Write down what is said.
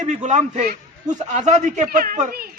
भी गुलाम थे, उस आज़ादी के पथ पर।